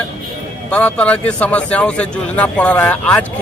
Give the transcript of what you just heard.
तरह तरह की समस्याओं से जूझना पड़ रहा है। आज।